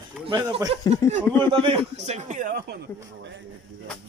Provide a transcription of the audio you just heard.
Bueno, pues, un gusto, amigo. Se cuida, vámonos.